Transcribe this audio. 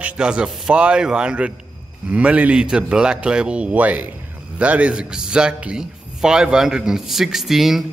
Does a 500 milliliter Black Label weigh? That is exactly 516.